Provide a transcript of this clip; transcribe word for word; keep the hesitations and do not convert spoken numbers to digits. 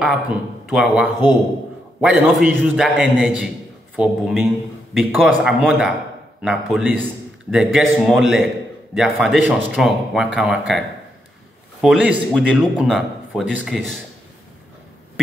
Happen to our home? Why dem no fit use that energy for Bunmi? Because her mother na police, dem get small leg, their foundation strong one kind one kind. Police, we dey look una for this case.